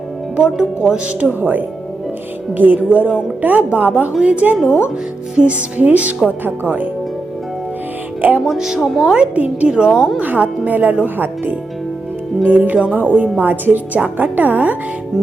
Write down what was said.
বড্ড কষ্ট হয়। গেরুয়া রংটা বাবা হয়ে যেন ফিস ফিস কথা কয়। এমন সময় তিনটি রং হাত মেলালো হাতে। নীল রঙা ওই মাঝের চাকাটা।